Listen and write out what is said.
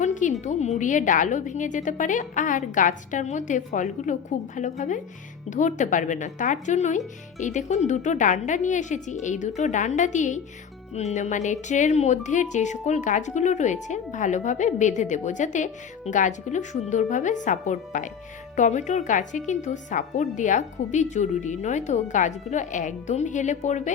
কিন্তু মুড়িয়ে ডালও ভেঙে যেতে পারে আর গাছটার মধ্যে ফলগুলো খুব ভালোভাবে ধরতে পারবে না। তার জন্যই এই দেখুন দুটো ডান্ডা নিয়ে এসেছি। এই দুটো ডান্ডা দিয়েই মানে ট্রের মধ্যে যে সকল গাছগুলো রয়েছে ভালোভাবে বেঁধে দেবো, যাতে গাছগুলো সুন্দরভাবে সাপোর্ট পায়। টমেটোর গাছে কিন্তু সাপোর্ট দেওয়া খুবই জরুরি, নয়তো গাছগুলো একদম হেলে পড়বে।